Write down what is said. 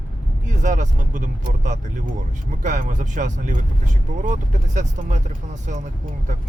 І зараз ми будемо повертати ліворуч. Вмикаємо завчасно лівий показчик повороту 50-100 метрів у населених пунктах.